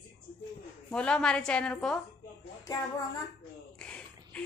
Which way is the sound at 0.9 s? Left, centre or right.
Centre.